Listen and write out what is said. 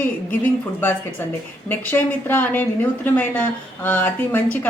Giving food baskets అండి. నిక్షయ్ మిత్ర అనే వినూత్నమైన అతి మంచి.